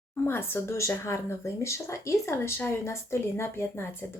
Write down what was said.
Масу дуже гарно вимішала і залишаю на столі на 15.